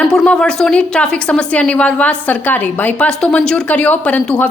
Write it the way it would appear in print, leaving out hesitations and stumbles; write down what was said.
પાલનપુરમાં વર્ષોની ટ્રાફિક સમસ્યા નિવારવા સરકારે બાયપાસ તો મંજૂર કર્યો, પરંતુ હવે